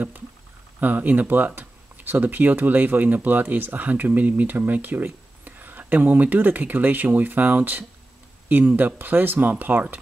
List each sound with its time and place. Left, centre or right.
0.7 s speech: right